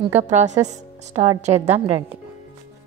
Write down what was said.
ఇంకా process start చేద్దాం రండి.